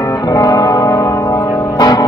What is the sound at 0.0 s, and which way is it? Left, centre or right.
Music, left.